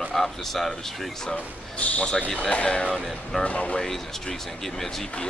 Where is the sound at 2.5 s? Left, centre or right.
Left.